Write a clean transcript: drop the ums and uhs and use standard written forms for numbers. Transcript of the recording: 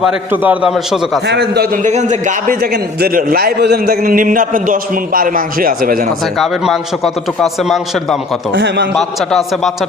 আবার একটু দরদামের সুযোগ আছে। হ্যাঁ ভাই, দরদাম দেখেন যে গাবি দেখেন যে লাইভ ওজন দেখেন নিম্নে আপনার 10 মণ পারে মাংসই আছে ভাইজান আছে। আচ্ছা, গাভীর মাংস কতটুকু আছে, মাংসের দাম কত? হ্যাঁ, বাচ্চাটা আছে, বাচ্চা।